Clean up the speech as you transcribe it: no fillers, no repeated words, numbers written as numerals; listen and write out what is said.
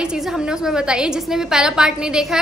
चीज़ें हमने उसमें बताई है। जिसने भी पहला पार्ट नहीं देखा है।